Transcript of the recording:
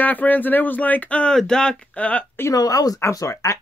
Friends, and they was like, Doc, you know, I'm sorry. I